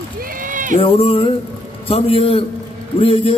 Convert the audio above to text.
예, 오늘 참 이게 우리에게.